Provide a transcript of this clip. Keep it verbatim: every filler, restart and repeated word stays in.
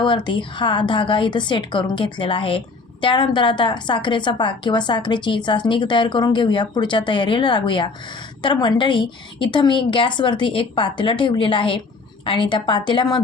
वरती हा धागा इथं सेट करून घेतलेला आहे. त्यानंतर आता साखरेचा पाक किंवा साखरेची चासणी तयार करून घेऊया, पुढच्या तयारीला लागूया. तर मंडळी, इथं मी गॅसवरती एक पातेलं ठेवलेलं आहे आणि त्या पातेल्यामध्ये.